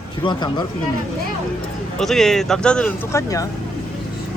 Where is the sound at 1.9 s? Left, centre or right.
Centre.